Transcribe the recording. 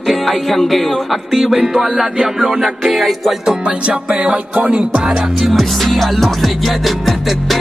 Que hay jangueo. Activen toda la diablona que hay cuarto pa'l chapeo. Balcón para y Mercía, los reyes del TTT.